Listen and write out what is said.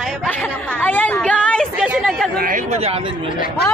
Ayan guys, kasi nagkagulo dito.